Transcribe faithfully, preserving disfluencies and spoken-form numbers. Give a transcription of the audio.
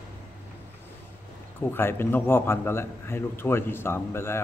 คู่ไข่เป็นนกพ่อพันธุ์ไปแล้วให้ลูกถ้วยที่สามไปแล้ว